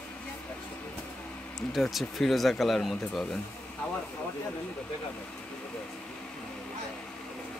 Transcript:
এটা হচ্ছে ফিরোজা কালারের মধ্যে পাবেন।